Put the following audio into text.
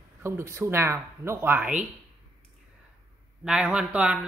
Không được xu nào, nó oải. Đài hoàn toàn.